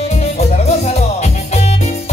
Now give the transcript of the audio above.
Gózalo, gózalo.